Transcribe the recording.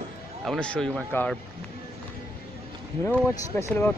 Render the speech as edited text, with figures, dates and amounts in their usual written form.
I want to show you my car. You know what's special about